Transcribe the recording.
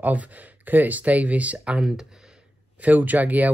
Of Curtis Davis and Phil Jagielka.